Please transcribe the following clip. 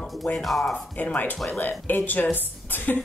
Went off in my toilet. It just